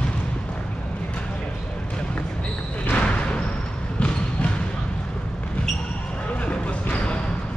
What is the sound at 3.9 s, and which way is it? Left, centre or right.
Basketball bounce, left.